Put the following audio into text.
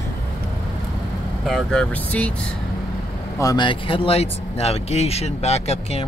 Power driver seat, automatic headlights, navigation, backup camera.